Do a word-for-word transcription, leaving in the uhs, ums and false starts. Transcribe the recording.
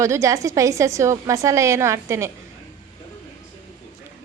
ಜಾಸ್ತಿ ಸ್ಪೈಸಸ್ಸು ಮಸಾಲೆ ಏನೋ ಹಾಕ್ತೇನೆ.